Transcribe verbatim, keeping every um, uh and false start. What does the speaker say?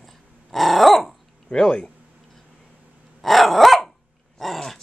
Really?